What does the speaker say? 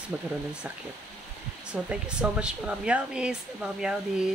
Magkaroon ng sakit. So, thank you so much mga Meowmies, mga Meowdies.